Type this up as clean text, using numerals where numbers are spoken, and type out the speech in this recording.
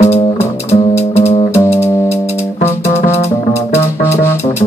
(no speech)